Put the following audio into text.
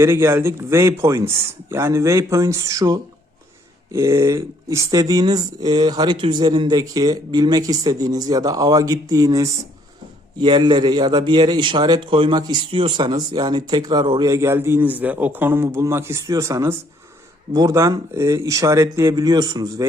Geri geldik. Waypoints. Yani waypoints şu. İstediğiniz harita üzerindeki bilmek istediğiniz ya da ava gittiğiniz yerleri ya da bir yere işaret koymak istiyorsanız, yani tekrar oraya geldiğinizde o konumu bulmak istiyorsanız buradan işaretleyebiliyorsunuz.